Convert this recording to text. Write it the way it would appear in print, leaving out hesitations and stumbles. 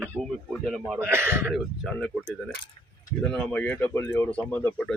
ಭೂಮಿ ಪೂಜನೆ ಮಾಡೋ ಮುಖಾಂತರ ಇವತ್ತು ಚಾಲನೆ ಕೊಟ್ಟಿದ್ದೇನೆ. ಇದನ್ನು ನಮ್ಮ AW ಅವರು ಸಂಬಂಧಪಟ್ಟ.